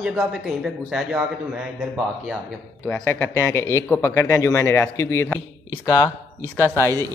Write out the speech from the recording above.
जगह पे कहीं पे घुसा जाके, तो मैं इधर भाग के आ गया। तो ऐसा करते हैं कि एक को पकड़ते हैं जो मैंने रेस्क्यू किया था। इसका साइज़।